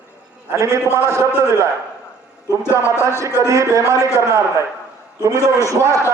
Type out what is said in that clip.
आणि मी तुम्हाला शब्द दिलाय, तुमच्या मतांशी कधीही बेमानी करणार नाही. तुम्ही जो विश्वास.